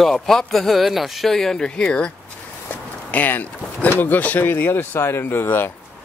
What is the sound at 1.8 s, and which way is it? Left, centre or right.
Speech, left.